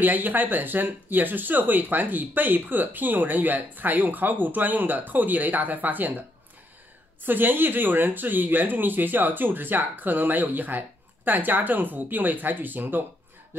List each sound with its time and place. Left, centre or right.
0.0 s speech: right
7.2 s speech: right